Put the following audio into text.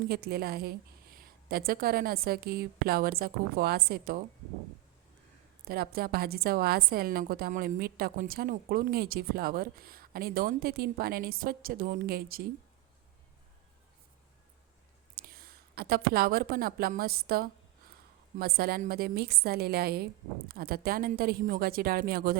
घेतलेला आहे. त्याचं कारण असं की फ्लावरचा खूप वास येतो, तर आपल्या भाजीचा वास यायला नको, त्यामुळे मीठ टाकून छान उकळून घ्यायची फ्लावर आणि 2 ते 3 पाण्याने स्वच्छ धुवून घ्यायची. आता फ्लावर पण आपला मस्त मसाल्यांमध्ये मिक्स झालेला आहे. आता त्यानंतर ही मुगाची डाळ मी अगोदर